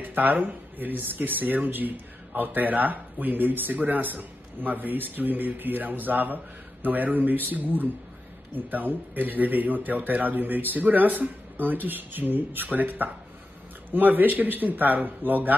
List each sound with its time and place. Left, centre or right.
0.1 s speech: right